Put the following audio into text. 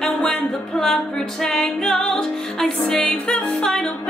And when the plot grew tangled, I saved the final.